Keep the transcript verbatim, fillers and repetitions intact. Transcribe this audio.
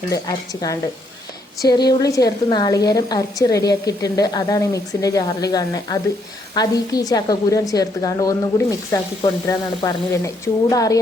അരച്ച് കാണ്ട് ചെറിയ ഉള്ളി ചേർത്ത് നാളികേരം അരച്ച് റെഡിയാക്കിയിട്ടുണ്ട്. അതാണ് ഈ മിക്സിന്റെ ജാറിൽ കാണുന്നത്. അത് അതിലേക്ക് ഈ ചക്കക്കുരു ചേർത്ത് കാണ്ട് ഒന്നും കൂടി മിക്സാക്കി കൊണ്ടുവരാന്നാണ് പറഞ്ഞു വരുന്നത്. ചൂടാറിയ.